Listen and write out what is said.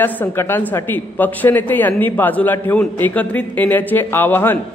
संकटांसाठी पक्षनेते यांनी बाजूला ठेवून एकत्रित येण्याचे आवाहन.